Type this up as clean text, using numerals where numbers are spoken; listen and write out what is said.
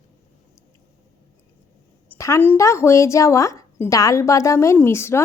ঠান্ডা হয়ে যাওয়া ডাল বাদামের মিশ্রণ।